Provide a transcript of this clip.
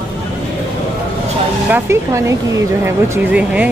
काफ़ी खाने की जो है वो चीज़ें हैं।